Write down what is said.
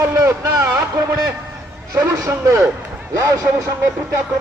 না, আক্রমণে সবুজ সংঘ, লাল সবুজ সংঘ প্রতি আক্রমণ।